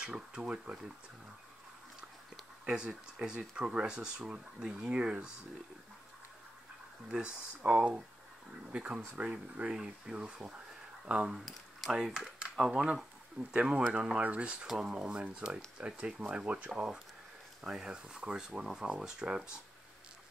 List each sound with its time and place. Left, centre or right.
0.0 s speech: centre
2.6 s speech: centre
7.1 s speech: centre
8.7 s speech: right
11.4 s speech: centre; by 16.8 s right
17.6 s speech: centre